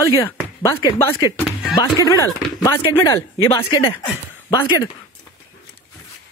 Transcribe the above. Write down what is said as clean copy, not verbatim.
गया। Basket basket basket में डाल, बास्केट में डाल, ये बास्केट है, बास्केट।